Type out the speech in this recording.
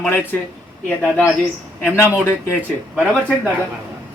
મળે છે એ દાદા આજે એમના મોઢે કહે છે. બરાબર છે ને દાદા?